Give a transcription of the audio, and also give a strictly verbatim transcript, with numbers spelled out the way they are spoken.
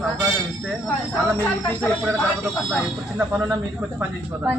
అవకాశం ఇస్తే మళ్ళీ మీ ఇంటికి ఎప్పుడైనా గడప తొక్కుతున్నా, ఎప్పుడు చిన్న పనున్నా మీ ఇంటికి వచ్చి పని చేసిపోతాం.